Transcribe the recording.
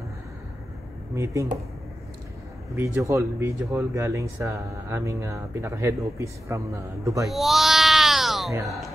Meeting. Video call galing sa aming pinaka head office from Dubai. Wow! Ayan.